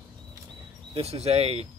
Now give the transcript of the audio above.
This is a